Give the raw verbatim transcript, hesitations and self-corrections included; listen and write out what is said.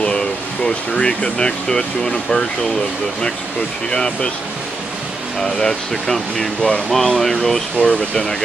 Of Costa Rica next to it, two and a partial of the Mexico Chiapas. Uh, that's the company in Guatemala I roast for, but then I got